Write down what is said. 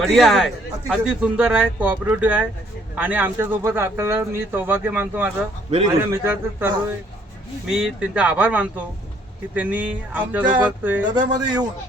बढिया आहे, अति सुंदर आहे, कोऑपरेटिव्ह आहे आणि आमच्यासोबत असलेलं मी सौभाग्य मानतो माझं. माझ्या मित्राचं सर्व मी त्यांचा आभार मानतो की त्यांनी आमच्यासोबत डब्यामध्ये येऊन.